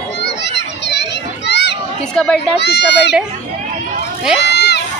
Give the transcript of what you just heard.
किसका बर्थडे आज? किसका बर्थडे है?